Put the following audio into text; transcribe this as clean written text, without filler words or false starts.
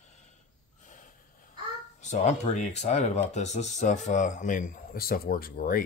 So I'm pretty excited about this. This stuff, I mean, this stuff works great.